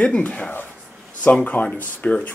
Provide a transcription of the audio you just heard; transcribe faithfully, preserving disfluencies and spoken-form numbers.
Didn't have some kind of spiritual.